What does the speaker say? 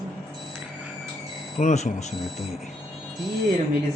কোনো সমস্যা নেই, তুমি কি এর মেডিসিন।